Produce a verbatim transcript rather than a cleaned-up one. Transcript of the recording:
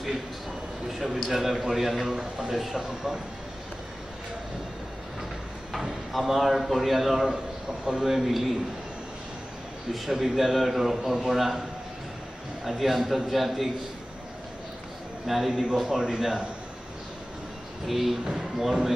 বিশ্ববিদ্যালয় পৰিয়ালৰ সদস্যসকল, আমাৰ পৰিয়ালৰ সকলোৱে মিলি বিশ্ববিদ্যালয়ৰ তৰফৰ পৰা আজি আন্তৰ্জাতিক নাৰী দিৱসৰ দিনা এই মৰ্মে।